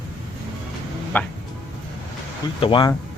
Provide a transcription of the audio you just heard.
ไป อุ้ยแต่ว่า